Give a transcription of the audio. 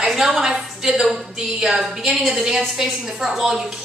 I know when I did the beginning of the dance facing the front wall, you